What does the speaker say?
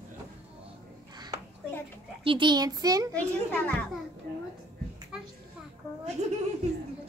You dancing? My tooth fell out. Backwards. Backwards.